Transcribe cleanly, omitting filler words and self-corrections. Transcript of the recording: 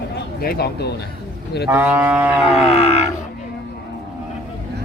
เหลืออีกสองตัวนะมือละตัว